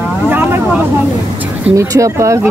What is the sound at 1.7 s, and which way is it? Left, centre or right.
Speech, right.